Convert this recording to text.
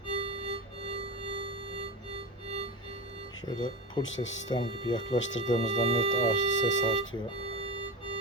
Şöyle pulse sistem gibi yaklaştırdığımızda net ses artıyor.